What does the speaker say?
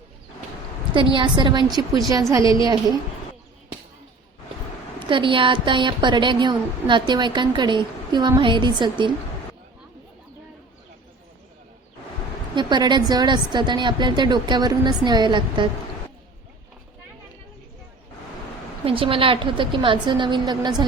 तर या सर्वांची पूजा झालेली आहे. तर या आता या परड्या घेऊन नातेवाईकांकडे किंवा माहेरी जातील. या परड्या जड असतात आणि आपल्याला त्या डोक्यावरूनच न्याव्या लागतात. म्हणजे मला आठवतं की माझं नवीन लग्न झालं.